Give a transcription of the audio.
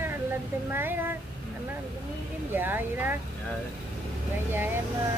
Anh lên trên máy đó, anh nói anh cũng muốn kiếm vợ vậy đó. Rồi giờ em.